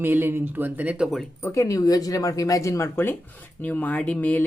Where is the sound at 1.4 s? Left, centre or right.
Left.